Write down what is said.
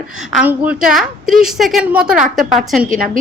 আঙ্গুলটা 30 সেকেন্ড মতো রাখতে পারছেন কিনা।